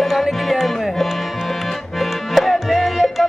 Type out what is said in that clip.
लगाने के लिए आए हुए हैं। ये।